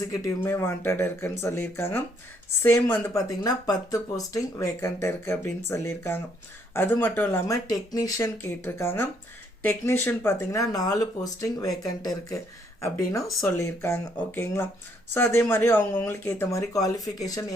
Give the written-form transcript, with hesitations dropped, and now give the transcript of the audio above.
எக்ஸிக்யூட்டிவுமே wanted இருக்குன்னு சொல்லியிருக்காங்க. Same வந்து பார்த்திங்கன்னா 10 போஸ்டிங் வேக்கண்ட் இருக்குது அப்படின்னு சொல்லியிருக்காங்க. அது மட்டும் இல்லாமல் டெக்னீஷியன் கேட்டிருக்காங்க. டெக்னீஷியன் பார்த்திங்கன்னா 4 போஸ்டிங் வேக்கண்ட் இருக்குது அப்படின்னு சொல்லியிருக்காங்க. ஓகேங்களா? ஸோ அதே மாதிரி அவங்கவுங்களுக்கு ஏற்ற மாதிரி குவாலிஃபிகேஷன்.